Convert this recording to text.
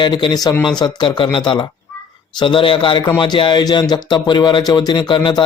या ठिकाणी सन्मान सत्कार करण्यात आला. सदर या कार्यक्रमाचे आयोजन जगताप परिवाराच्या वतीने करण्यात आले.